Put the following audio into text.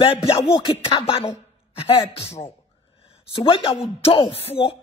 Baabi a wokeka ba no, ɛhɛ torɔ. So woanya wo dwɔnfoɔ.